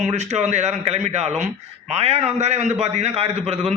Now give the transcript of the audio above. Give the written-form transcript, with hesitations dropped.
முடிச்சுட்டு வந்து எல்லாரும் கிளம்பிட்டாலும் மாயான்னு வந்தாலே வந்து பார்த்தீங்கன்னா காரித்துப்புறத்துக்கு வந்து.